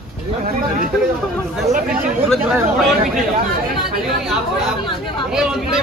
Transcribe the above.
थोड़ा पीछे।